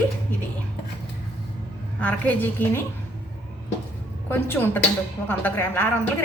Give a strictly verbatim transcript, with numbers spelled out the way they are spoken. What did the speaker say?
ఇది అర కేజీకి కొంచెం ఉంటుందండి, ఒక వంద గ్రాములు, ఆరు వందలకి.